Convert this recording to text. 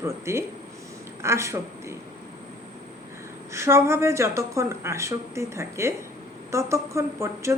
প্রতি আসক্তি। স্বভাবে যতক্ষণ আসক্তি থাকে ততক্ষণ পর্যন্ত।